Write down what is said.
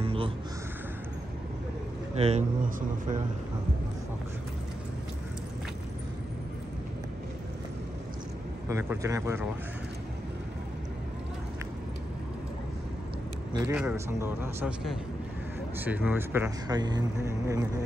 En una zona fea. Ah, fuck. Donde cualquiera me puede robar. Debería ir regresando, ¿verdad? ¿Sabes qué? Sí, me voy a esperar ahí en